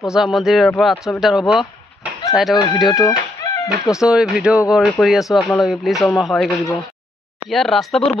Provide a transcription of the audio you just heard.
পূজা মন্দিৰৰ পৰা 800 মিটাৰ হ'ব। চাই থাকক ভিডিঅ'টো। বহুত কষ্ট কৰি ভিডিঅ' কৰি আছোঁ, আপোনালোকে প্লিজ অলপমান সহায় কৰিব। ইয়াৰ ৰাস্তাবোৰ।